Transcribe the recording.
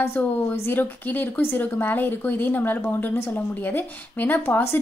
So ஜீரோக்கு கீழே இருக்கும், ஜீரோக்கு மேலே இருக்கும். இதையும் நம்மளால் பவுண்டட்னு சொல்ல முடியாது. வேணால் பாசிட்டிவ்.